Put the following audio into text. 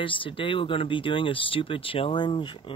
Today we're going to be doing a stupid challenge.